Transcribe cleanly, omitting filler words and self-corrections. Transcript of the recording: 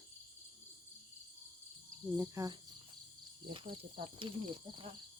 นี่นะคะ เดี๋ยวก็จะตัดตีนเห็ดนะคะ